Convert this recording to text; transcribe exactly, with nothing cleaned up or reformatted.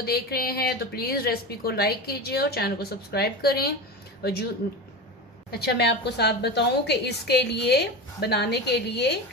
देख रहे हैं तो प्लीज़ रेसिपी को लाइक कीजिए और चैनल को सब्सक्राइब करें। और जो अच्छा मैं आपको साथ बताऊं कि इसके लिए बनाने के लिए।